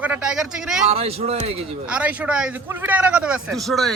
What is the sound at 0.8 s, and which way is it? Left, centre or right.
Speech, centre.